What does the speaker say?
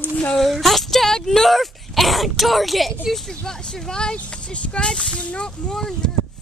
Nerf. Hashtag Nerf and Target. If you survive, subscribe for more Nerf.